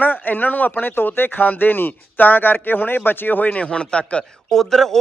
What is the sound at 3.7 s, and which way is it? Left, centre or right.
Speech, centre.